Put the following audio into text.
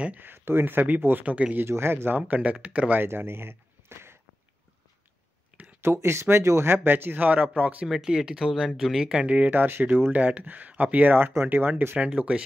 हैं। तो इन सभी पोस्टों के लिए जो है एग्ज़ाम कंडक्ट करवाए जाने हैं। तो इसमें जो है batches are approximately 80,000 unique candidate are scheduled at appear at 21 different location।